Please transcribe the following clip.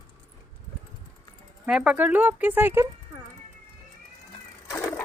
मैं पकड़ लूँ आपकी साइकिल? हाँ।